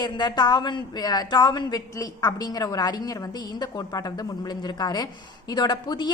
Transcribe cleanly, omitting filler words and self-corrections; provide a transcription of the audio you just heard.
சேர்ந்த டாவன் விட்லி அப்படிங்கிற ஒரு அறிஞர் வந்து இந்த கோட்பாட்டை வந்து முன்மொழிஞ்சிருக்காரு. இதோட புதிய